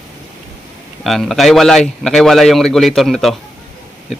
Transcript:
Yan, nakaiwalay yung regulator nito.